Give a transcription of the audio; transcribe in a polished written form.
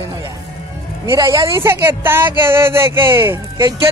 Bueno, ya. Mira, ella dice que está, que desde que echó.